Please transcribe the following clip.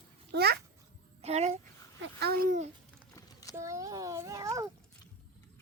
นะ เธอเอานี่ เร็ว